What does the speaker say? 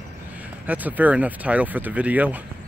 That's a fair enough title for the video.